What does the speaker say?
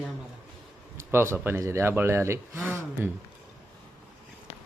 आम्हाला. पावसा पाण्याचे ते आबाळे आले. हा. हम्म.